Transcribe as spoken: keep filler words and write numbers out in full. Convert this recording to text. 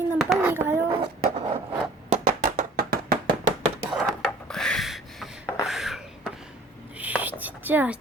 는 빨리 가요. 진짜.